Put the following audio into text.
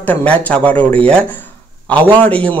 The match அவார்டோடைய அவார்டையும்.